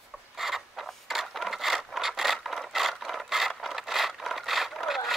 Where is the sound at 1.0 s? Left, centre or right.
Centre.